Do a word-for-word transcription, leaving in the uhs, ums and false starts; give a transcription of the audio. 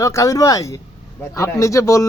কাবির ভাই, আপনি যে বললেন।